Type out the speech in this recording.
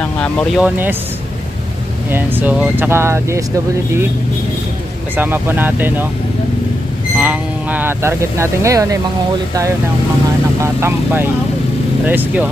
Ng Moriones. Ayan, so tsaka DSWD kasama po natin, no. Ang target natin ngayon ay manghuhuli tayo ng mga nakatambay rescue.